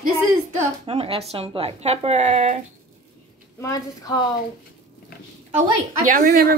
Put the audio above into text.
This is the. I'm gonna add some black pepper. Mine's is called. Oh wait. Y'all remember?